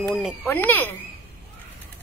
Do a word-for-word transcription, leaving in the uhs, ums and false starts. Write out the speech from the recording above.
ஒன்று. ஒன்னு.